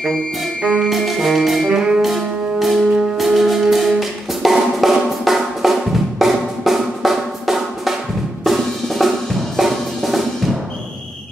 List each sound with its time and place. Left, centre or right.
0.6 s music: right
0.8 s music: centre
1.7 s music: centre
2.0 s music: centre
8.5 s drum kit: centre
9.6 s music: centre